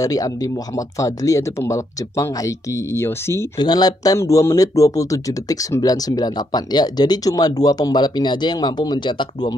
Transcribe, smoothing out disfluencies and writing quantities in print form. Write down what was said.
Dari Andi Muhammad Fadli, yaitu pembalap Jepang Aiki Iyoshi dengan lap time 2 menit 27 detik 998 ya. Jadi cuma dua pembalap ini aja yang mampu mencetak 2